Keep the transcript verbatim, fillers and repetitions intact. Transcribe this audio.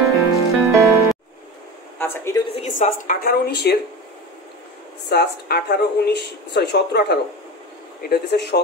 আচ্ছা, এটা হচ্ছে কি সাস্ট আঠারো উনিশের, সাস্ট আঠারো উনিশ, সরি সতেরো আঠারো, এটা হচ্ছে।